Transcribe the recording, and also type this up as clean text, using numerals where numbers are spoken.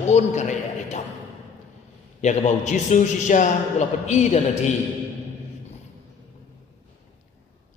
Bun ka re ritam. Ïa kaba U Jisu shisha u la pyni da lade.